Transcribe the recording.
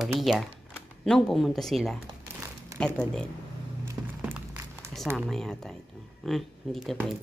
Korea. Nung pumunta sila, eto din. Kasama yata ito. Ah, hindi to pwede.